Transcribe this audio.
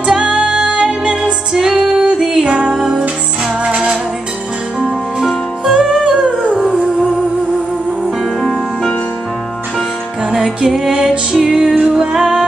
Diamonds to the outside. Ooh, gonna get you out.